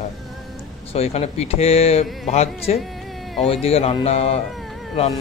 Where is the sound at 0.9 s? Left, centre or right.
Left.